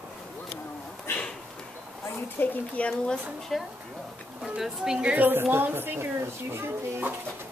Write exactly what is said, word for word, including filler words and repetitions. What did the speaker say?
Are you taking piano lessons yet? With those fingers? With those long fingers, you should be.